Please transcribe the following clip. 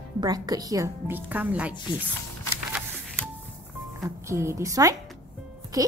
Bracket here become like this. Okay, this one. Okay.